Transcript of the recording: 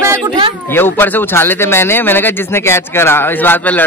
ये ऊपर से उछाले थे मैंने कहा जिसने कैच करा, इस बात पे लड़।